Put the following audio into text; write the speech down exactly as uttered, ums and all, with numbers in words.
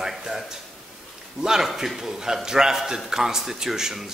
Like that. A lot of people have drafted constitutions.